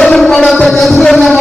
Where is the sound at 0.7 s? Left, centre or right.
Centre.